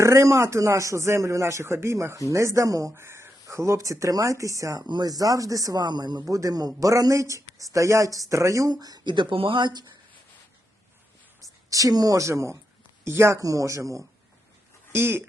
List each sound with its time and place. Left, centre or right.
0.0 s speech: right
2.9 s speech: right
4.8 s speech: right
6.2 s speech: right
8.7 s speech: right
9.1 s speech: right
11.7 s speech: right
14.9 s speech: right